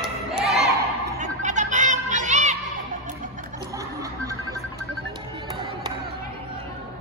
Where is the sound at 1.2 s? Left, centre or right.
Right.